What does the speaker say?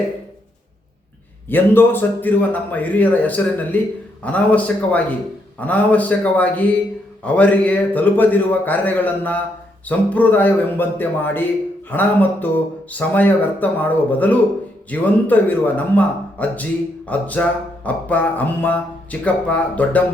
ಎಂದೋ ಸತ್ತಿರುವ ನಮ್ಮ ಹಿರಿಯರ ಹೆಸರಿನಲ್ಲಿ ಅನಾವಶ್ಯಕವಾಗಿ ಅವರಿಗೆ ತಲುಪದಿರುವ ಕಾರ್ಯಗಳನ್ನು ಸಂಪ್ರದಾಯವೆಂಬಂತೆ ಮಾಡಿ ಹಣ ಮತ್ತು ಸಮಯ ವ್ಯರ್ಥ ಮಾಡುವ ಬದಲು ಜೀವಂತವಿರುವ ನಮ್ಮ ಅಜ್ಜಿ, ಅಜ್ಜ, ಅಪ್ಪ, ಅಮ್ಮ, ಚಿಕ್ಕಪ್ಪ, ದೊಡ್ಡಮ್ಮ.